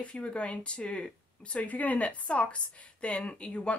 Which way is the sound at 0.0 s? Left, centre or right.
Left.